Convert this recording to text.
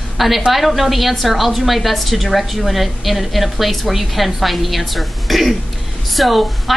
And if I don't know the answer, I'll do my best to direct you in a place where you can find the answer. So I